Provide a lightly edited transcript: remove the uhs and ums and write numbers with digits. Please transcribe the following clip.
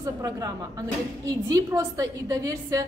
За программа? Она говорит, иди просто и доверься.